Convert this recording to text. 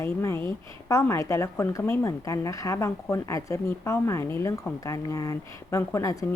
ไหม เป้าหมายแต่ละคนก็ไม่เหมือนกันนะคะ บางคนอาจจะมีเป้าหมายในเรื่องของการงาน บางคนอาจจะ